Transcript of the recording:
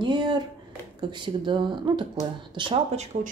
Как всегда. Ну, такое. Это шапочка очень.